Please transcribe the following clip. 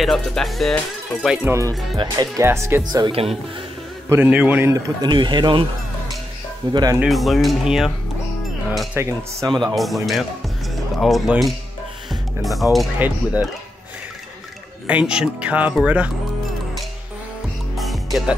Head up the back there. We're waiting on a head gasket so we can put a new one in to put the new head on. We've got our new loom here. Taking some of the old loom out. The old loom and the old head with a ancient carburettor. Get that.